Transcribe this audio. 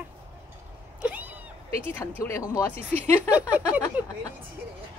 俾支藤條你好唔好啊，思思？俾呢支你啊！